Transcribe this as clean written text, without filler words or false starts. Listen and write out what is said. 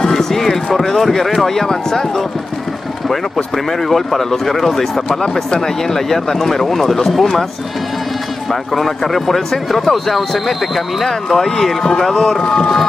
Y sigue el corredor Guerrero ahí avanzando. Bueno, pues primero y gol para los guerreros de Iztapalapa. Están ahí en la yarda número 1 de los Pumas. Van con un acarreo por el centro. Touchdown, se mete caminando ahí el jugador.